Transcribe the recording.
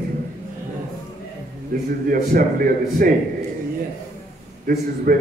This is the assembly of the saints. This is where